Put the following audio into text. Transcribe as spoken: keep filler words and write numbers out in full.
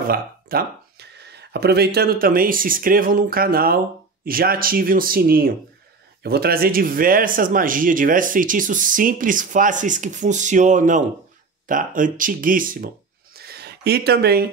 Tá? Aproveitando também, se inscrevam no canal, já ativem o sininho. Eu vou trazer diversas magias, diversos feitiços simples, fáceis que funcionam, tá? Antiguíssimo. E também